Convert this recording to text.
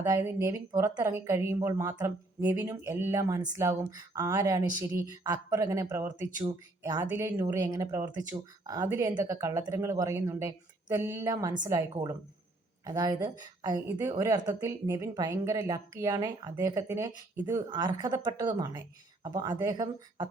അതായത് നെവിൻ പുറത്തിറങ്ങി കഴിയുമ്പോൾ മാത്രം നെവിനും എല്ലാം മനസ്സിലാകും. ആരാണ് ശരി, അക്ബർ എങ്ങനെ പ്രവർത്തിച്ചു, ആദിലെ നൂറി എങ്ങനെ പ്രവർത്തിച്ചു, ആദിലെ എന്തൊക്കെ കള്ളത്തരങ്ങൾ പറയുന്നുണ്ട്, ഇതെല്ലാം മനസ്സിലായിക്കോളും. അതായത് ഇത് ഒരർത്ഥത്തിൽ നെവിൻ ഭയങ്കര ലക്കിയാണ്, അദ്ദേഹത്തിന് ഇത് അർഹതപ്പെട്ടതുമാണ്. അപ്പോൾ അദ്ദേഹം.